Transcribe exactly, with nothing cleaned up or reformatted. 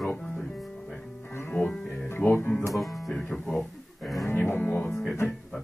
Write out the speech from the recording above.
ロックというんですかね、ウォー、えー、 Walking the Dog という曲を、えー、日本語をつけて歌っ